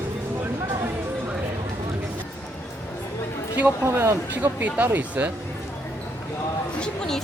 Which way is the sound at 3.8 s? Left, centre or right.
Right.